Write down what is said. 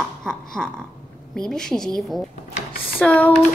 Ha ha. Maybe she's evil. So,